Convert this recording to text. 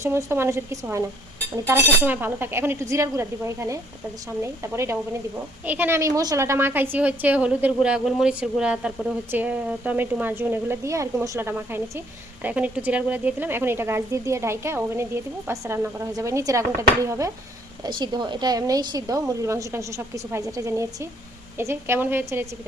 সমস্ত মানুষের কিছু হয় না, মানে তারা সবসময় ভালো থাকে। এখন একটু জিরার গুঁড়া দিব এখানে আপনাদের সামনেই, তারপরে এটা ওভেনে দিব। এখানে আমি মশলাটা মাখাইছি হচ্ছে হলুদের গুঁড়া, গোলমরিচের গুঁড়া, তারপরে হচ্ছে টমেটো মাজুন, এগুলো দিয়ে আর কি মশলাটা মাখাই নিচ্ছি। আর এখন একটু জিরার গুঁড়া দিয়ে দিলাম। এখন এটা গাছ দিয়ে দিয়ে ঢাইকা ওভেনে দিয়ে দিব, পাস্তা রান্না করা হয়ে যাবে। নিচের আগুনটা দিলেই হবে, সিদ্ধ। এটা এমনিই সিদ্ধ, মুরগির মাংস টাংস সব কিছু ভাইজা টাইজা নিয়েছি। এই যে কেমন হয়েছে রেসিপিটা।